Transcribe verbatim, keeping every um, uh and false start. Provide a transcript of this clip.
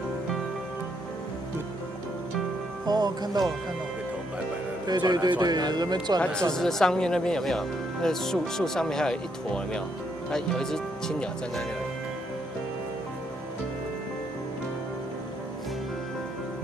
哦，看到了，看到了。对对对对，人们转。它其实上面那边有没有？那树树上面还有一坨，有没有？它有一只青鸟站在那里。